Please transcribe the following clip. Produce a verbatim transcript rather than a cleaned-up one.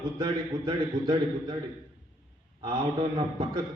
ಗುದ್ದಾಡಿ ಗುದ್ದಾಡಿ ಗುದ್ದಾಡಿ ಗುದ್ದಾಡಿ ಆ ಆಟೋನ ಪಕ್ಕಕ್ಕೆ.